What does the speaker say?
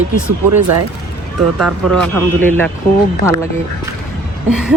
কিছু পড়ে যায়। তো তারপরেও আলহামদুলিল্লাহ খুব ভাল লাগে।